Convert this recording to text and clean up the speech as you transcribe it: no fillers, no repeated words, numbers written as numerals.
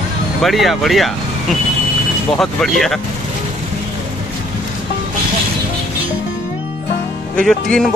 बढ़िया बढ़िया, बहुत बढ़िया। এই যে টিন।